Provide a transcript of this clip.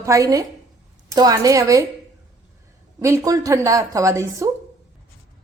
બફાઈને. તો આને હવે બિલકુલ ઠંડા થવા દઈશું.